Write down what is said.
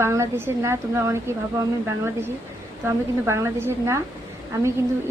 বাংলাদেশের না, তোমরা অনেকেই ভাবো আমি বাংলাদেশি, তো আমি কিন্তু বাংলাদেশের না, আমি কিন্তু।